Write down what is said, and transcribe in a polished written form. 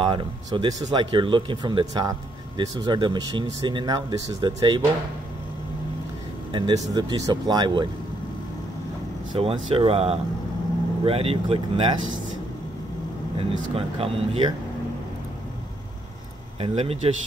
Bottom. So this is like you're looking from the top. This is where the machine is sitting now. This is the table, and this is the piece of plywood. So once you're ready, you click nest, and it's going to come on here. And let me just